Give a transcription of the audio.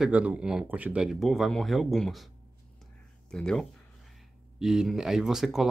Pegando uma quantidade boa, vai morrer algumas, entendeu? E aí você coloca.